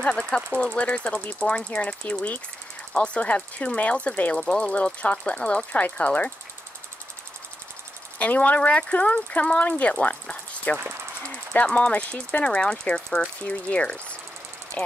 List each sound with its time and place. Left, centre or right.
0.0 s speech: centre
8.2 s speech: left